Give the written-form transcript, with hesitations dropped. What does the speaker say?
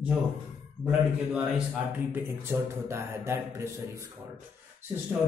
जो ब्लड के द्वारा इस आर्टरी पे एक्सर्ट होता है, that pressure is called systolic।